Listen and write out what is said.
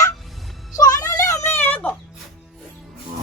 સોડો લે હમણે એક.